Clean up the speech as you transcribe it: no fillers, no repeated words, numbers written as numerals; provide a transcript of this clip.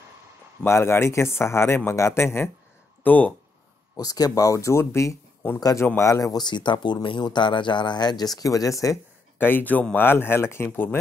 मालगाड़ी के सहारे मंगाते हैं, तो उसके बावजूद भी उनका जो माल है वो सीतापुर में ही उतारा जा रहा है, जिसकी वजह से कई जो माल है लखीमपुर में।